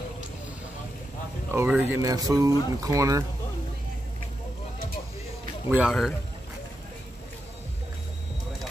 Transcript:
Over here getting that food in the corner. We out here.